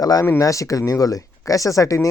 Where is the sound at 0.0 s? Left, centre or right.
Left.